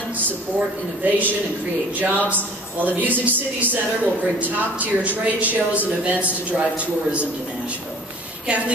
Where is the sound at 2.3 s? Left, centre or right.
Right.